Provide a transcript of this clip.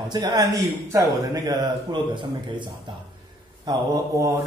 这个案例在我的那个部落格上面可以找到。好，我。